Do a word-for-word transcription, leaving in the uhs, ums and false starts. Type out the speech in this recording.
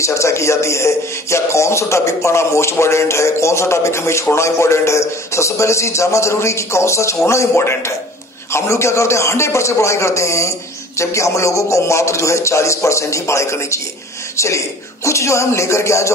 चर्चा की जाती है या कौन सा टॉपिक पढ़ना मोस्ट इंपॉर्टेंट है, कौन सा टॉपिक हमें छोड़ना इंपॉर्टेंट है। सबसे पहले चीज जानना जरूरी है कि कौन सा छोड़ना इंपॉर्टेंट है। हम लोग क्या करते हैं, हंड्रेड परसेंट पढ़ाई करते हैं, जबकि हम लोगों को मात्र जो है चालीस परसेंट ही पढ़ाई करनी चाहिए। चलिए कुछ जो है हम लेकर के आए।